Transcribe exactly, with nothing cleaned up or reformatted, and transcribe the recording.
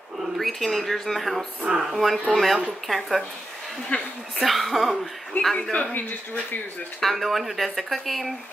Three teenagers in the house, one full male who can't cook. So I'm the He can cook, he just refuses to. I'm the one who does the cooking.